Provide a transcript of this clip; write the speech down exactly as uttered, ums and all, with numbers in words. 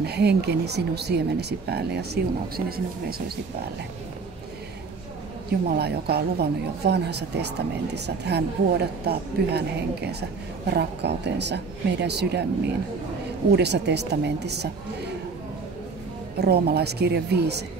Henkeni sinun siemenesi päälle ja siunaukseni sinun vesojesi päälle. Jumala, joka on luvannut jo vanhassa testamentissa, että hän vuodattaa pyhän henkensä, rakkautensa meidän sydämiin. Uudessa testamentissa Roomalaiskirje viisi.